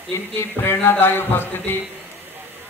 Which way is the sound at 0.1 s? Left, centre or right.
Left.